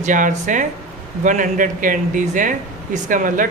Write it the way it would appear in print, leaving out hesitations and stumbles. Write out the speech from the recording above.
Jars हैं, 100 candies हैं, इसका मतलब।